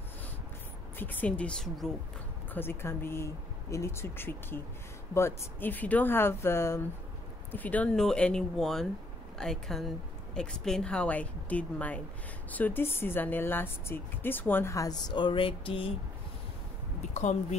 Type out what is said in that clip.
fixing this rope, because it can be a little tricky. But if you don't have, if you don't know anyone, I can explain how I did mine. So this is an elastic. This one has already become